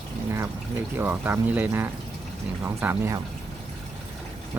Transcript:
นี่นะครับ เลขที่ออกตามนี้เลยนะฮะ1 2 3นี่ครับ